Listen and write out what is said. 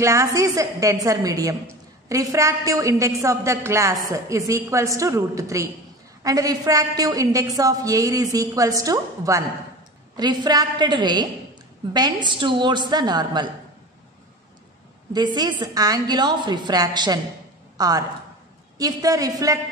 Glass is denser medium. Refractive index of the glass is equals to √3 and refractive index of air is equals to 1. Refracted ray bends towards the normal. This is angle of refraction R. If the